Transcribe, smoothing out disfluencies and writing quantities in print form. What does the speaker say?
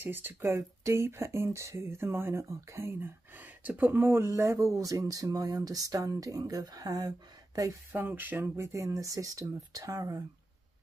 Is to go deeper into the minor arcana, to put more levels into my understanding of how they function within the system of tarot.